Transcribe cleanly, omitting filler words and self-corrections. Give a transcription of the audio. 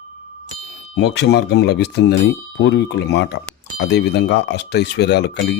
మోక్ష మార్గం లభిస్తుందని పూర్వీకుల మాట. అదేవిధంగా అష్టైశ్వర్యాలు కలిగి.